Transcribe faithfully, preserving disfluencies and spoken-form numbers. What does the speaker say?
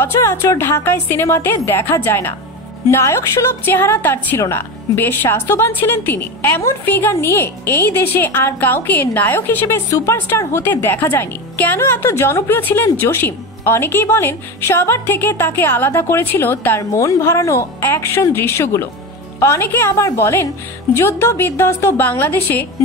সচরাচর ঢাকায় সিনেমাতে দেখা যায় না। নায়ক সুলভ চেহারা তার ছিল না, বেশ স্বাস্থ্যবান ছিলেন তিনি। এমন ফিগার নিয়ে এই দেশে আর কাউকে নায়ক হিসেবে সুপারস্টার হতে দেখা যায়নি। কেন এত জনপ্রিয় ছিলেন জসিম? অনেকেই বলেন সবার থেকে তাকে আলাদা করেছিল তার মন ভরানো অ্যাকশন দৃশ্যগুলো। অনেকে আবার বলেন যুদ্ধ বিধ্বস্ত বাংলাদেশে।